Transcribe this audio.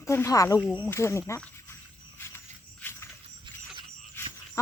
เพิ่นผ่าลูกเมื่อคืนนี่นะ